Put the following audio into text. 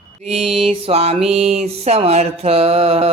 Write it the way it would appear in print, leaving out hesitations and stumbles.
Shri Swami Samarth.